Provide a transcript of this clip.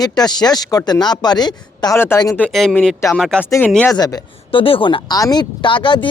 মিনিটটা শেষ করতে না পারি তাহলে তারা কিন্তু এই মিনিটটা আমার কাছ থেকে নিয়ে যাবে। তো দেখুন, আমি টাকা দিয়ে।